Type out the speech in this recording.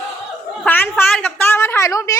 ฟานฟานกับตามาถ่ายรูปดิ